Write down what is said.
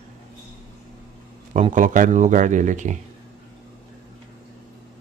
Vamos colocar ele no lugar dele aqui.